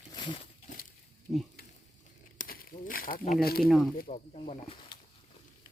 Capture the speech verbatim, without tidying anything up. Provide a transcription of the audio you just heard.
นี่ นี่แหละพี่น้อง เก็บออกจังบ่หนัก